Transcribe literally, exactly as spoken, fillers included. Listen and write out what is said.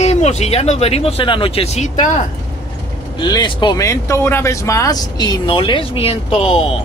Y ya nos venimos en la nochecita. Les comento una vez más y no les miento.